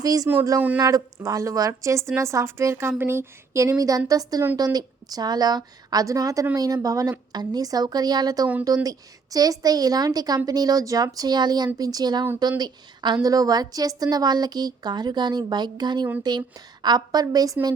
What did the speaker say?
Office మూడ్లో ఉన్నాడు. వాళ్ళు వర్క్ చేస్తున్న సాఫ్ట్వేర్ కంపెనీ 8 అంతస్తులుంటుంది. చాలా అధునాతనమైన భవనం, అన్ని సౌకర్యాలతో ఉంటుంది. చేస్తే ఇలాంటి కంపెనీలో జాబ్ చేయాలి అనిపించేలా ఉంటుంది. అందులో వర్క్ చేస్తున్న వాళ్ళకి కారు కానీ బైక్ కానీ ఉంటే అప్పర్ బేస్మెంట్.